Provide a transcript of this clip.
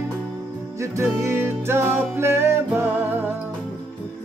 ယတဟ့ၣ်တၢ်ပျဲဘၣ်.